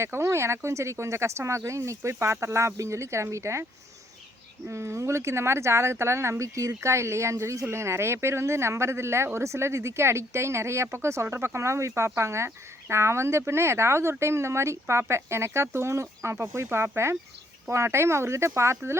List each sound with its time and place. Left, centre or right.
0.0 s speech: right
4.7 s speech: right